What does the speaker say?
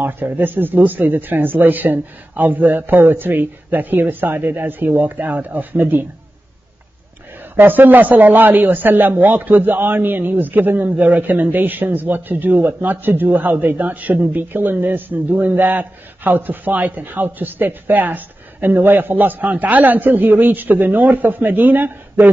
Martyr. This is loosely the translation of the poetry that he recited as he walked out of Medina. Rasulullah sallallahu alaihi wasallam walked with the army and he was giving them the recommendations, what to do, what not to do, how they shouldn't be killing this and doing that, how to fight and how to steadfast in the way of Allah subhanahu wa ta'ala, until he reached to the north of Medina. There